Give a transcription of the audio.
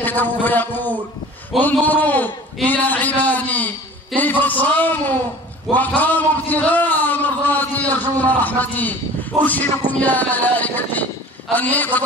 فيقول: انظروا إلى عبادي كيف صاموا وقاموا ابتغاء مرضاتي يرجون رحمتي. أشهدكم يا ملائكتي أني قد.